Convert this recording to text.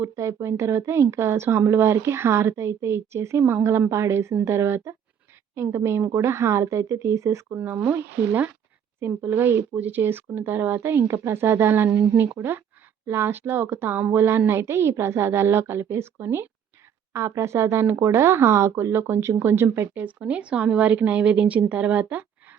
పూర్తయిపోయిన తర్వాత ఇంకా స్వాముల వారికి హారతి అయితే ఇచ్చేసి మంగళం పాడేసిన తర్వాత ఇంకా మేము కూడా హారతి అయితే తీసేసుకున్నాము. ఇలా సింపుల్గా ఈ పూజ చేసుకున్న తర్వాత ఇంకా ప్రసాదాలన్నింటినీ కూడా లాస్ట్లో ఒక తాంబూలాన్ని అయితే ఈ ప్రసాదాల్లో కలిపేసుకొని ఆ ప్రసాదాన్ని కూడా ఆ ఆకుల్లో కొంచెం కొంచెం పెట్టేసుకొని స్వామివారికి నైవేదించిన తర్వాత.